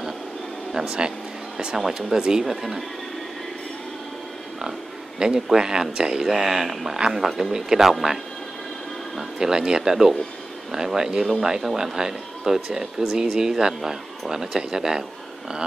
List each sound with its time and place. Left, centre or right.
0.7 s speech: right
1.8 s speech: centre
2.4 s speech: centre
5.2 s speech: centre
9.4 s speech: centre